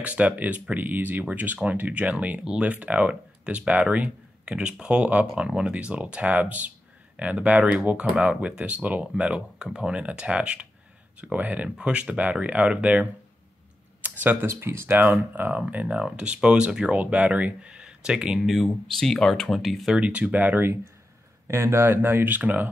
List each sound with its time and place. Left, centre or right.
0.0 s speech: right
2.4 s speech: centre
14.0 s a sound: right
14.4 s speech: right
15.3 s speech: right; by 18.4 s centre
18.4 s speech: centre
18.7 s speech: centre
20.0 s speech: right
21.5 s speech: right